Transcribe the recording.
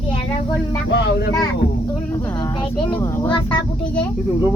Anaconda না, এখানে যদি টাইটানিক গুহা সাপ উঠে যায়।